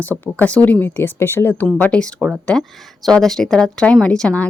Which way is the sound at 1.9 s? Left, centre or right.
Left.